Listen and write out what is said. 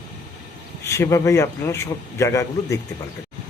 সেভাবেই আপনারা সব জায়গাগুলো দেখতে পারবেন।